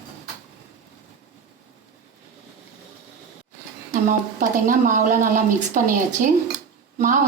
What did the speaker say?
நம்ம பார்த்திங்கன்னா மாவுலாம் நல்லா மிக்ஸ் பண்ணியாச்சு. மாவு.